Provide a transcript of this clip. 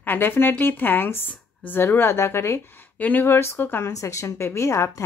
And definitely thanks ज़रूर अदा करें यूनिवर्स को। कमेंट सेक्शन पे भी आप।